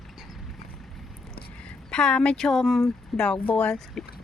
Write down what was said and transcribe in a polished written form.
พามาชมดอกบัว